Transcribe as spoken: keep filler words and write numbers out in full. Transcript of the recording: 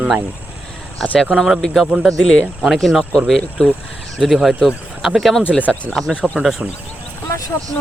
Nine. আচ্ছা, এখন আমরা বিজ্ঞাপনটা দিলে অনেকেই নক করবে একটু, যদি হয়তো আপনি কেমন ছেলে চাচ্ছেন, আপনার স্বপ্নটা শুনি। আমার স্বপ্ন।